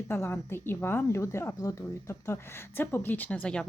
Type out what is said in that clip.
Таланти, і вам люди аплодують. Тобто це публічне заявлення.